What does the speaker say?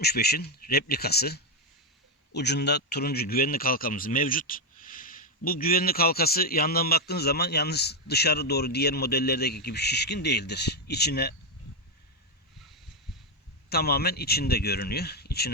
75'in replikası. Ucunda turuncu güvenlik halkamız mevcut. Bu güvenlik halkası yandan baktığın zaman yalnız dışarı doğru diğer modellerdeki gibi şişkin değildir. İçine tamamen içinde görünüyor. İçine.